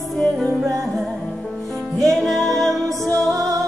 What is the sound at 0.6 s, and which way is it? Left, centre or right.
Music, right.